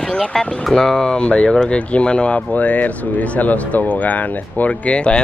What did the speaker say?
Cine, papi. No, hombre, yo creo que Kima no va a poder subirse a los toboganes porque todavía